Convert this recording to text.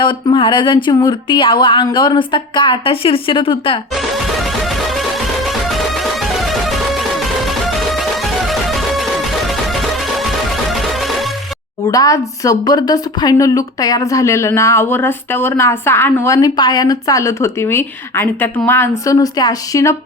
महाराजांची मूर्ती, अहो अंगावर नुसता काटा शिरशिरत होता. एवढा जबरदस्त फायनल लुक तयार झालेला ना, अहो रस्त्यावर ना असा अनवाणी पायानं चालत होती मी आणि त्यात माणसं नुसते अशी ना.